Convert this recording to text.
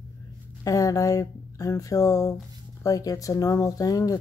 And I feel like it's a normal thing.